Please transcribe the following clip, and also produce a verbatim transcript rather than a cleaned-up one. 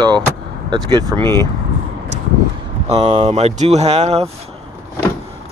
So that's good for me. Um, I do have